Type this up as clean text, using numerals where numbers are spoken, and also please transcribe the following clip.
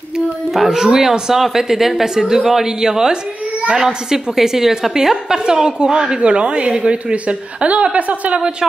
Enfin, jouer ensemble en fait. Eden passait devant Lily Rose, ralentissait pour qu'elle essaye de l'attraper, hop, partait en recourant en rigolant et ils rigolaient tous les seuls. Ah non, on va pas sortir la voiture.